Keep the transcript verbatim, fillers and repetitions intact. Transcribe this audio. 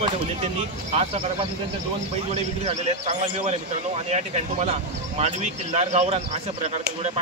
ठेवले त्यांनी. आज सकाळपासून त्यांच्या दोन बैल जोडे विक्री झालेले आहेत. चांगला व्यवहार आहे मित्रांनो. आणि या ठिकाणी तुम्हाला मांडवी, खिल्लार, गावरान अशा प्रकारच्या जोड्या.